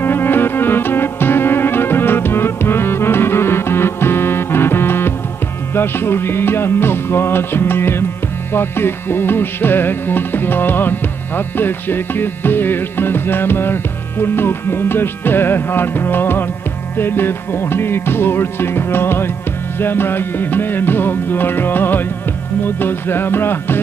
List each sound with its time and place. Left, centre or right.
0.0 s music: left